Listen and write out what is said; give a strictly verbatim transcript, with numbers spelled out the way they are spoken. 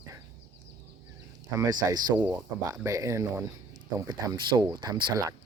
ถ้าไม่ใส่โซ่กระบะแบะแน่นอน ต้องไปทำโซ่ทำสลัก